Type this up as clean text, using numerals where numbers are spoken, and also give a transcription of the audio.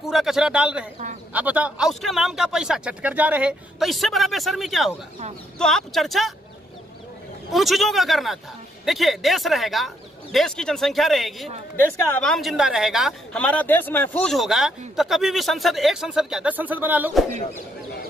कूड़ा कचरा डाल रहे हैं। आप बताओ, और उसके नाम का पैसा चट कर जा रहे, तो इससे बड़ा बेशर्मी क्या होगा? तो आप चर्चा उन चीजों का करना था। देखिए, देश रहेगा, देश की जनसंख्या रहेगी, देश का आवाम जिंदा रहेगा, हमारा देश महफूज होगा, तो कभी भी संसद, एक संसद क्या 10 संसद बना लो।